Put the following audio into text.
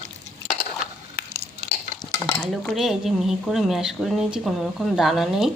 ভালো করে এই যে মিহি করে ম্যাশ করে নিয়েছি, কোনো রকম দানা নেই।